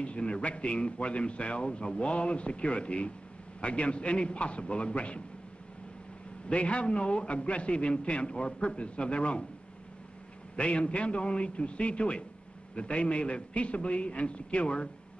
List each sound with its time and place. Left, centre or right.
0.0 s a man's voice: left
6.5 s a man's voice: left
10.5 s a man's voice: left